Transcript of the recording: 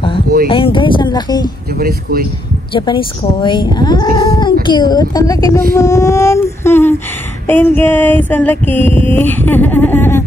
Koi. Ayun guys, ang laki. Japanese koi. Japanese koi. Ah, ang cute. Ang laki naman. Ayun guys, ang laki.